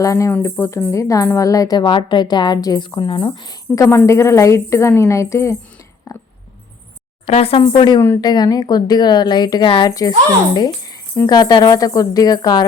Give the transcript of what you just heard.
అలానే ఉండిపోతుంది. దానివల్ల అయితే వాటర్ అయితే యాడ్ చేసుకున్నాను. ఇంకా మన దగ్గర లైట్గా నేనైతే రసం పొడి ఉంటే కానీ కొద్దిగా లైట్గా యాడ్ చేసుకోండి. ఇంకా తర్వాత కొద్దిగా కారం.